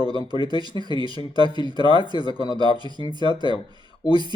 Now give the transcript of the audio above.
Політичних рішень та фільтрації законодавчих ініціатив. Усі